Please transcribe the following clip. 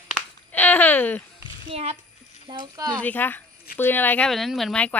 เออ นี่ครับ แล้วก็ ดูสิคะ ปืนอะไรคะแบบนั้นเหมือนไม้กวาด